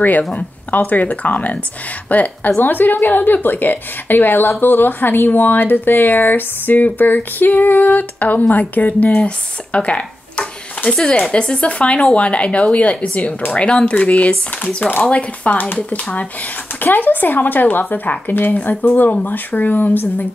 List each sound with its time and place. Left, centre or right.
0.3 s speech: left
16.8 s speech: left